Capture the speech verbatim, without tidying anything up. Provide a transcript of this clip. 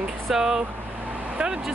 So I thought I'd just